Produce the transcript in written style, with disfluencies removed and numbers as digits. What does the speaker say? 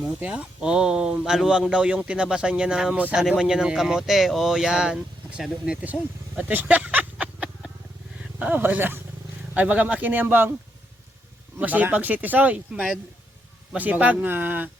Kamote ah. Oh, maluwang daw yung tinabasan niya na taniman niya ng kamote. Oh, yan. Nagsado na ito, soy. At ah, wala. Ay, baga makin yan, Bong. Masipag si Tisoy. Masipag. Bagang,